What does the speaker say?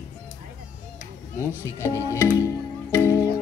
Música, DJ.